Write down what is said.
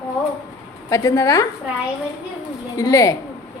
ഓ. പറ്റുന്നതാ? പ്രായപരിധിയൊന്നുമില്ല. ഇല്ലേ? കുടിക്കാം.